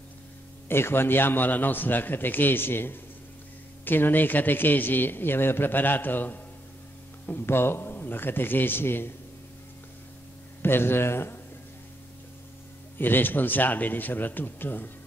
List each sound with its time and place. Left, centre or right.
0.7 s a man's voice: left
10.6 s a man's voice: left
12.9 s a man's voice: left